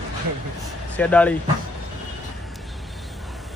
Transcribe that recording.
શેડાળી.